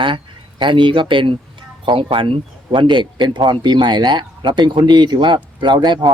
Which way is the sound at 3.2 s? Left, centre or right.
Right.